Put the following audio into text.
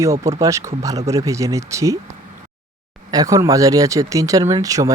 অপর পাশ খুব ভালো করে ভেজে নিচ্ছি। এখন মাঝারি আছে 3-4 মিনিট সময়।